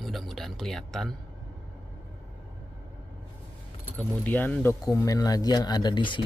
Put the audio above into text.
Mudah-mudahan kelihatan. Kemudian dokumen lagi yang ada di sini.